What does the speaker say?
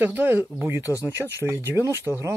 Тогда будет означать, что я 90 грамм.